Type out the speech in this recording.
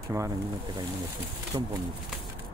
이렇게 많은 잉어떼가 있는 것은 처음 봅니다.